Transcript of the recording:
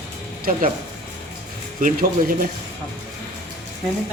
แทบจะฝืนชกเลยใช่ไหม ครับ เน้น